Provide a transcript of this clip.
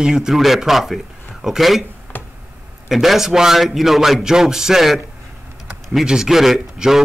You through that prophet. Okay? And that's why, you know, like Job said, let me just get it. Job.